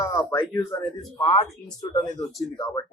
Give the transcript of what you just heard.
బైజూస్ అనేది smart institute అనేది వచ్చింది కాబట్టి.